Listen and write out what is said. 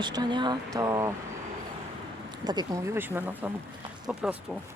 Pomieszczenia to, tak jak mówiłyśmy, no są po prostu.